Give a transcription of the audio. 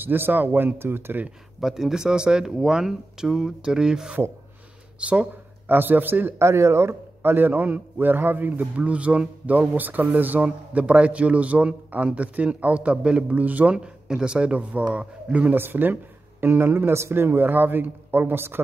These are 1, 2, 3. But in this other side, 1, 2, 3, 4. So as we have seen earlier on, we are having the blue zone, the almost colorless zone, the bright yellow zone, and the thin outer pale blue zone in the side of luminous film. In non-luminous film, we are having almost